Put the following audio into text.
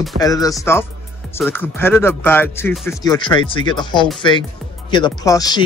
Competitor stuff. So the competitor bag, 250 or trade. So you get the whole thing. You get the plushie.